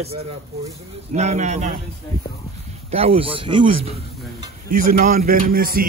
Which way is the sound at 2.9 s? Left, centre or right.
Right.